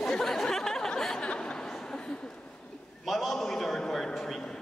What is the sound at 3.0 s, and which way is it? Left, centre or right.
A man's voice, centre.